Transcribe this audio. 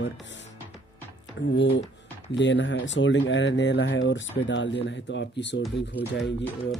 और वो लेना है, सोल्डरिंग आयरन लेना है और उस पर डाल देना है, तो आपकी सोल्डरिंग हो जाएगी। और।